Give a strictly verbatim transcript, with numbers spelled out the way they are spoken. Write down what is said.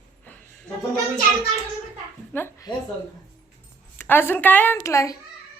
ना? अजून काय आणलाय?